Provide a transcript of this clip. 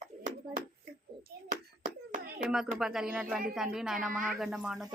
ప్రేమ కృప కలిగినటువంటి తండ్రి నాయన, మహాగండ మానవ.